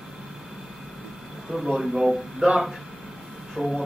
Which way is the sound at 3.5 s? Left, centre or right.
Centre.